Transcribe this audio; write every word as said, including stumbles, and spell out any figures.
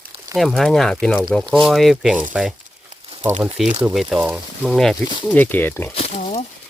แนมหายากพี่น้องต้องค่อยเพ่งไป พอเพิ่นสีคือใบตองมึงแน่พี่ยายเกดนี่ อ๋อ